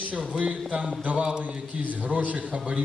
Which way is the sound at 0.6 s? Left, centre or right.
Right.